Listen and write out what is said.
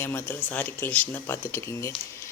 ஏமாத்தல sorry collection தான் பார்த்துட்ருக்கீங்க.